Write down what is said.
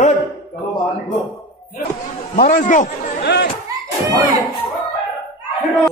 चलो बाहर निकलो। मारो इसको।